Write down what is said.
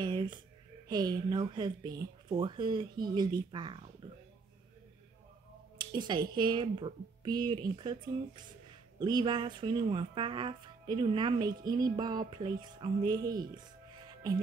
Has had no husband. For her he is defiled. It's a hair, beard, and cuttings. Leviticus 21:5. They do not make any bald place on their heads, and